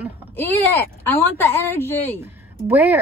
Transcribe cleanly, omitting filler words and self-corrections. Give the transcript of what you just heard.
Eat it. I want the energy. Where?